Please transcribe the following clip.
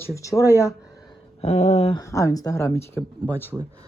Вчора я. А, в інстаграмі тільки бачили.